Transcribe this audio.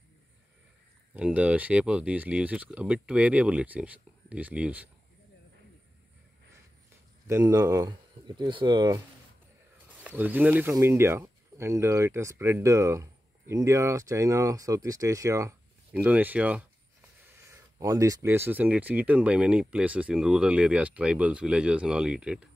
And the shape of these leaves, it's a bit variable it seems, these leaves. Then it is originally from India, and it has spread India, China, Southeast Asia, Indonesia, all these places, and it's eaten by many places in rural areas, tribals, villages and all eat it.